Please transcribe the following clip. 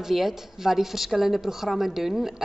Weet wat die verskillende programme doen.